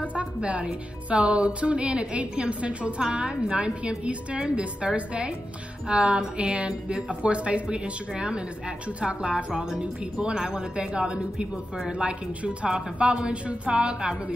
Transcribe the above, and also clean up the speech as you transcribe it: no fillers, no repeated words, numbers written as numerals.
Talk about it. So tune in at 8 p.m. Central Time, 9 p.m. Eastern this Thursday. And of course, Facebook and Instagram, and it's at TruTalk Live for all the new people. And I want to thank all the new people for liking True Talk and following True Talk. I really